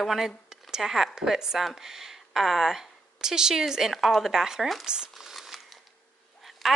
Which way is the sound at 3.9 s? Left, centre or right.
Centre.